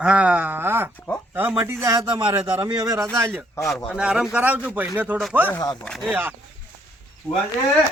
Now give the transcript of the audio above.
હા. હો? હવે મટી જાય તમારે તાર. અમે હવે રજા લ્યો. હારું, અને આરામ કરાવજો ભાઈને થોડોક હો. એ હારું, હારું. એ હા. ભુવાજી.